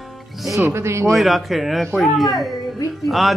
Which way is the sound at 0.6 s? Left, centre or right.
Right.